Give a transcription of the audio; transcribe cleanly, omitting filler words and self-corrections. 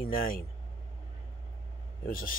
It was a